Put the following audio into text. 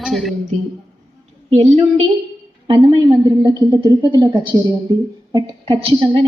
కచేరీ ఉంది. ఎల్లుండి అన్నమయ్య మందిరంలో కింద తిరుపతిలో కచేరీ ఉంది. బట్ ఖచ్చితంగా.